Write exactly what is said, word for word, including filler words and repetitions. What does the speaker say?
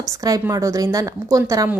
Subscribe ಮಾಡೋದ್ರಿಂದ ನಮಗೊಂಥರ.